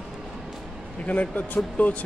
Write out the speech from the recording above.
এখানে একটা ছোট্ট।